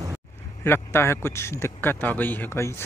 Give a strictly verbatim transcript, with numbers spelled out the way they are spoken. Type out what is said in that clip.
लगता है कुछ दिक्कत आ गई है गाइस।